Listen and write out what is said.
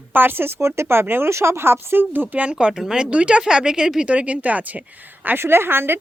Purchase করতে পারবেন। এগুলো সব half silk dupion cotton, মানে দুইটা ফ্যাব্রিকের ভিতরে কিন্তু আছে। আসলে 100।